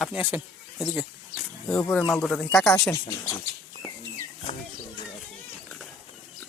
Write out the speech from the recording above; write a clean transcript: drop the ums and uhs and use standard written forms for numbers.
আপনি আসেন এদিকে, ওই উপরের মাল দুটো দেখি। কাকা আসেন।